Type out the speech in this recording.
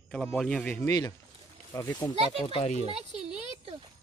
Aquela bolinha vermelha, para ver como tá a pontaria.